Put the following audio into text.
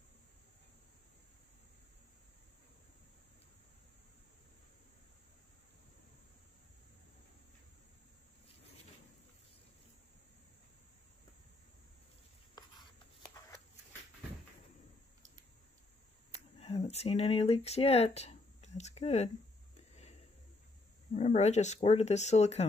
Haven't seen any leaks yet. That's good. Remember, I just squirted this silicone.